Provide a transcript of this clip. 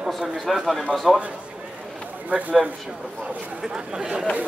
Ko sem излезнали мазоли, мехлем ще препоръчам.